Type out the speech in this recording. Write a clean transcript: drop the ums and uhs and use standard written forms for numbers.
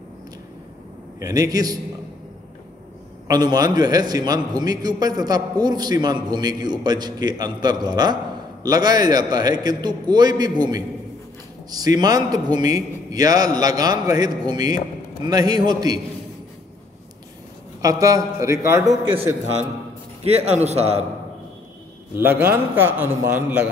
यानी कि अनुमान जो है सीमांत भूमि की उपज तथा पूर्व सीमांत भूमि की उपज के अंतर द्वारा लगाया जाता है, किंतु कोई भी भूमि सीमांत भूमि या लगान रहित भूमि नहीं होती। अतः रिकार्डो के सिद्धांत के अनुसार लगान का अनुमान।